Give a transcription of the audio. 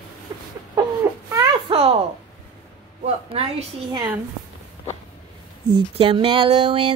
Asshole! Well, now you see him. It's a mellow.